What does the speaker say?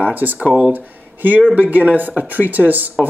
That is called Here Beginneth a Treatise of